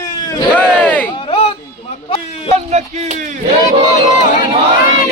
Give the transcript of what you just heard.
Bharat Mata key.